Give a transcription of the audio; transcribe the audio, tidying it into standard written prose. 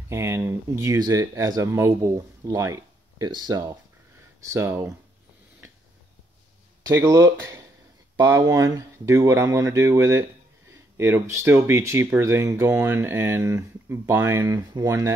and use it as a mobile light itself. So take a look, buy one, do what I'm going to do with it. It'll still be cheaper than going and buying one.